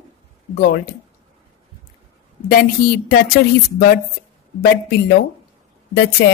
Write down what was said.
gold. Then he touched his bed pillow, the chair.